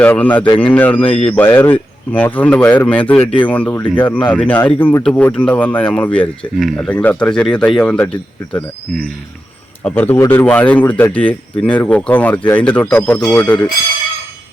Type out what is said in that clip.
അവിടുന്ന് ആ തെങ്ങിന്റെ അവിടുന്ന് ഈ വയറ്, മോട്ടറിന്റെ വയറ് മേത്ത് കെട്ടിയും കൊണ്ട് പുള്ളിക്കാരനെ അതിനായിരിക്കും വിട്ടു പോയിട്ടുണ്ടാവുന്ന നമ്മൾ വിചാരിച്ച്. അല്ലെങ്കിൽ അത്ര ചെറിയ തൈ അവൻ തട്ടി ഇട്ടനെ. അപ്പുറത്ത് പോയിട്ട് ഒരു വാഴയും കൂടി തട്ടി, പിന്നെ ഒരു കൊക്ക മറിച്ച്, അതിന്റെ തൊട്ട് അപ്പുറത്ത് പോയിട്ടൊരു.